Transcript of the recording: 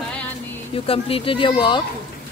You completed your walk.